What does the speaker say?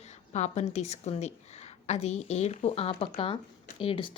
పాపను తీసుకుంది. అది ఏడుపు ఆపక ఏడుస్తుంది.